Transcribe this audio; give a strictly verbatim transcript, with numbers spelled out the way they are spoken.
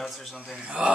Or something.